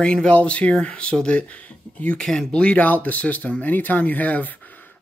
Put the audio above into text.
Drain valves here so that you can bleed out the system. Anytime you have